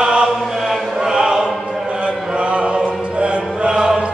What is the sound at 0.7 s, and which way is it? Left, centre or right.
Choir, centre.